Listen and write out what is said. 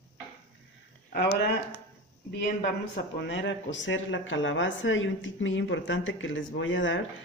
Ahora bien, vamos a poner a cocer la calabaza y un tip muy importante que les voy a dar.